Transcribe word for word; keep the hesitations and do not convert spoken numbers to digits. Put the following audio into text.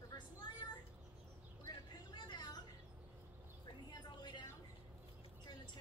Reverse warrior. We're gonna pin the wheel down. Bring the hands all the way down. Turn the